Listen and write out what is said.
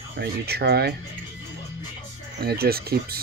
Right, you try, and it just keeps